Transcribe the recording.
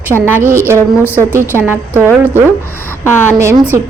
ಚೆನ್ನಾಗಿ 2-3 ಸತಿ ಚೆನ್ನಾಗಿ ತೊಳೆದು ನೆನೆಸಿಟ್ಟು.